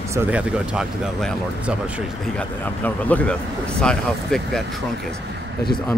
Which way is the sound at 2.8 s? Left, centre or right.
Centre.